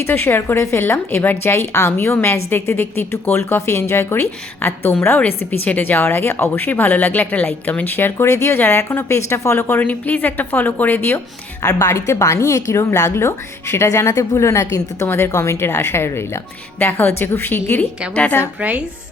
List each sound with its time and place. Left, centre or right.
0.0 s a woman's voice: left
8.3 s a woman's voice: left
8.5 s a woman's voice: left
9.8 s a woman's voice: left
11.6 s a woman's voice: left
15.0 s a woman's voice: left